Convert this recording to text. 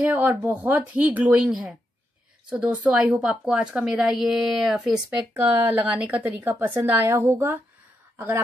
है और बहुत ही ग्लोइंग है। सो दोस्तों, I hope आपको आज का मेरा ये फेस पैक का लगाने का तरीका पसंद आया होगा। अगर